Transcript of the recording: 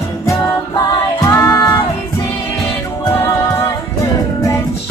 Up my eyes in wonder and